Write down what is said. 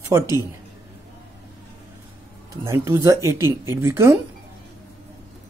14. So 9 2 is 18, it become.